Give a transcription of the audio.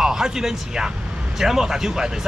海水免钱啊，一个某大手过来就会使。